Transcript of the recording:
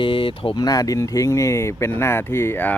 ถมหน้าดินทิ้งนี่เป็นหน้าที่